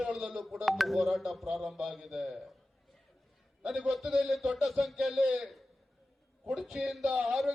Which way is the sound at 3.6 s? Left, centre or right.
Centre.